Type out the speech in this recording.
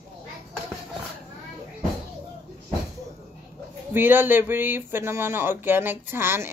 Vita Liberty Phenomenal Organic Tan.